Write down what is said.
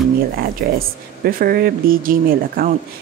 Email address, preferably Gmail account.